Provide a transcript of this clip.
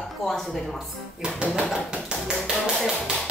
考案してくれてます。よく頑張った。よく頑張ったよ。